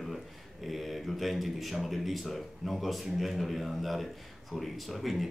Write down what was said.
gli utenti, diciamo, dell'isola, non costringendoli ad andare fuori isola. Quindi